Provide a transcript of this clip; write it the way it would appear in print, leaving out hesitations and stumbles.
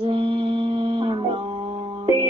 Lemon.